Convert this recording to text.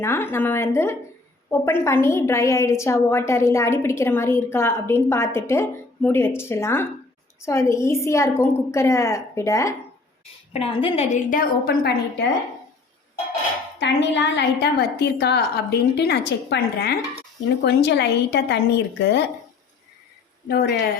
நம்ம வந்து ஓப்பன் பண்ணி ட்ரை ஆகிடுச்சா வாட்டர், இல்லை அடி பிடிக்கிற மாதிரி இருக்கா அப்படின்னு பார்த்துட்டு மூடி வச்சிடலாம். ஸோ அது ஈஸியாக இருக்கும் குக்கரை விட. இப்போ நான் வந்து இந்த லிட்டை ஓப்பன் பண்ணிவிட்டு தண்ணிலாம் லைட்டாக வத்திருக்கா அப்படின்ட்டு நான் செக் பண்ணுறேன். இன்னும் கொஞ்சம் லைட்டாக தண்ணி இருக்குது. இன்னும் ஒரு